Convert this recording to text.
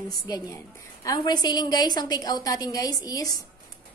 Ganyan. Ang pre-selling guys, ang take out natin guys is